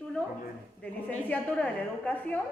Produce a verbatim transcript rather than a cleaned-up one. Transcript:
De licenciatura de la Educación.